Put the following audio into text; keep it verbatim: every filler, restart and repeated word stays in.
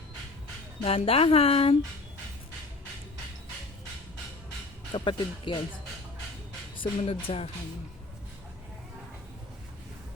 Dahan-dahan. Kapatid ko yan. Sumunod sa akin.